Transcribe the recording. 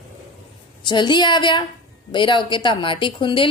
જલ્દી આવ્યા? બૈરાઓ કહેતા, માટી ખૂંદેલી.